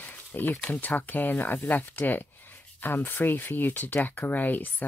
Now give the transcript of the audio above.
that you can tuck in. I've left it free for you to decorate. So